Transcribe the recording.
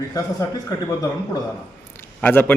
विकासासाठीच कटिबद्ध राहून पुढे जाणार. आज आपण.